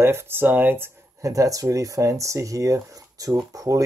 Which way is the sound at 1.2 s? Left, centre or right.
Right.